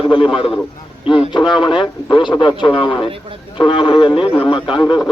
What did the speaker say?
ಮಾಡಿದ್ರು. ಈ ಚುನಾವಣೆ ದೇಶದ ಚುನಾವಣೆ. ಚುನಾವಣೆಯಲ್ಲಿ ನಮ್ಮ ಕಾಂಗ್ರೆಸ್.